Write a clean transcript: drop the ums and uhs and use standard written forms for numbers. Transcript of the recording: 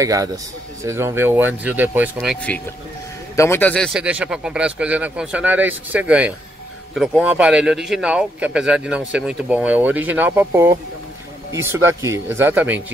Polegadas. Vocês vão ver o antes e o depois como é que fica. Então muitas vezes você deixa para comprar as coisas na concessionária, é isso que você ganha. Trocou um aparelho original, que apesar de não ser muito bom, é o original, para pôr isso daqui. Exatamente.